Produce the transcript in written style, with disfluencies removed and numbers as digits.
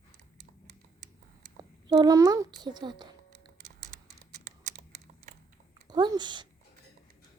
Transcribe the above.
Zorlanmam ki zaten. Kolaymış.